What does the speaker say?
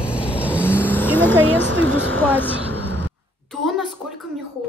И наконец-то иду спать. То, насколько мне холодно.